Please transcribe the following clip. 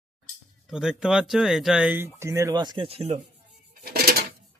তো দেখতে পাচ্ছ এটা এই টিনের বাস্কে ছিল।